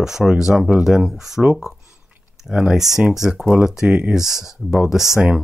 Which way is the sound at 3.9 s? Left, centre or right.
Right.